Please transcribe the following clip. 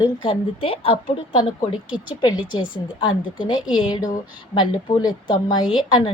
కందితే అప్పుడు తన కొడుక్కిచ్చి పెళ్లి చేసింది. అందుకనే 7 మల్లెపూలు ఎత్తమ్మాయి అని.